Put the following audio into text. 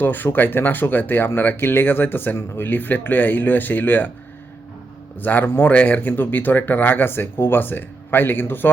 শুকাইতে না শুকাইতে আপনারা কি লেগা যাইতেছেন ওই লিফলেট লইয়া, এই লইয়া, সেই লইয়া। যার মরে হের কিন্তু ভিতরে একটা রাগ আছে, খুব আছে, পাইলে কিন্তু।